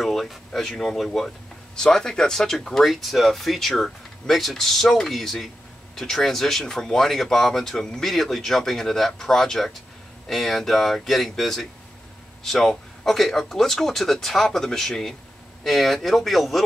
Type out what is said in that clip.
As you normally would. So I think that's such a great feature. Makes it so easy to transition from winding a bobbin to immediately jumping into that project and getting busy. So, okay, let's go to the top of the machine, and it'll be a little